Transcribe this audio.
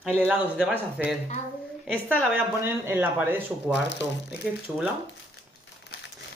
El helado, si te vas a hacer. Esta la voy a poner en la pared de su cuarto. Es que es chula.